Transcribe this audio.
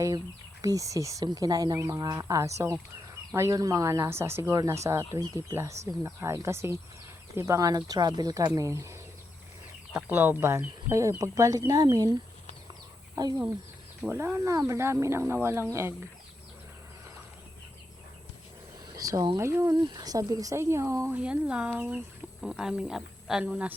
Pieces yung kinain ng mga aso. Ngayon, mga nasa, siguro nasa 20 plus yung nakain. Kasi, di ba nga nag-travel kami, Tacloban. Ay, pagbalik namin, ayun, wala na, madami nang nawalang egg. So, ngayon, sabi ko sa inyo, yan lang ang aming ano na.